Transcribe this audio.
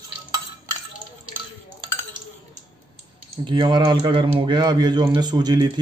घी हमारा हल्का गर्म हो गया। अब ये जो हमने सूजी ली थी।